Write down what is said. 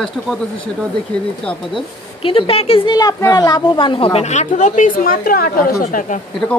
কত আছে সেটাও দেখিয়ে দিচ্ছি আপনাদের। কিন্তু প্যাকেজ নিলে আপনারা লাভবান হবেন। 18 পিস মাত্র 1800 টাকা। এটা।